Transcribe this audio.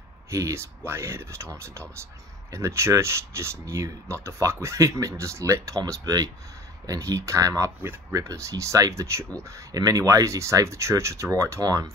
He is way ahead of his time, St. Thomas. And the church just knew not to fuck with him and just let Thomas be. And he came up with rippers. He saved the church. In many ways, he saved the church at the right time.